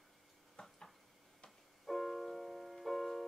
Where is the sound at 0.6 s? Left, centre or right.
Left.